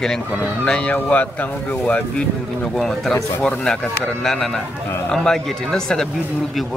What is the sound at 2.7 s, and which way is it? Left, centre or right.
Speech, centre.